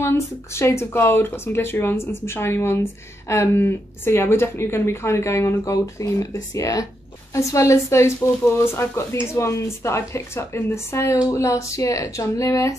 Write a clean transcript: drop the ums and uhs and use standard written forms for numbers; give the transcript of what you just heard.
Ones, shades of gold, got some glittery ones and some shiny ones. So yeah, we're definitely going to be kind of going on a gold theme this year. As well as those baubles, I've got these ones that I picked up in the sale last year at John Lewis.